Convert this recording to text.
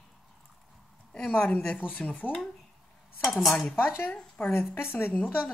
E marrim dhe e fusim në furrë, sa të marrë një faqe, për rreth 15 minuta.